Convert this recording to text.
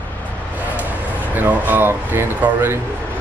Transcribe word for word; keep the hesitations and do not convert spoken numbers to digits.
You know, um, getting the car ready.